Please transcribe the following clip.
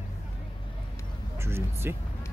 Чужденци.